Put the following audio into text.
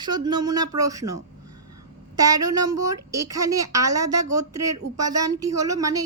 নমুনা প্রশ্ন। 13 নম্বর, এখানে আলাদা গোত্রের উপাদানটি হলো, মানে।